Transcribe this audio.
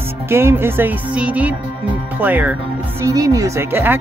This game is a CD player. It's CD music. It